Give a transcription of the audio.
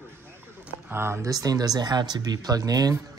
This thing doesn't have to be plugged in.